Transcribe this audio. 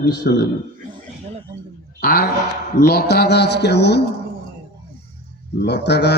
বিশ্বনবী। আর লতা গাছ কেমন? লতা গাছ।